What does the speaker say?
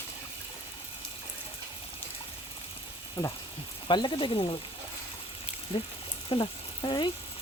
കണ്ടാ പല്ലൊക്കെ തേക്കും നിങ്ങൾ. ഇത് കണ്ടാ? ഏയ്.